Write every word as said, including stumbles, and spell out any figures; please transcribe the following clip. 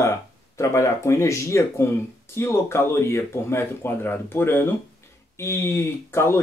Trabalhar com energia, com quilocaloria por metro quadrado por ano e caloria.